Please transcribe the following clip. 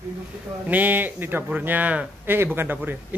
Ini di dapurnya. Bukan dapurnya.